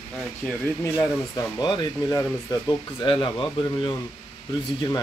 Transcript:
Keyin Redmi'larimizdan bor. Redmi'larimizda 9L bor, 1 million 120.